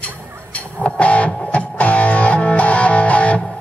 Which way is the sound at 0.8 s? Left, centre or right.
Left.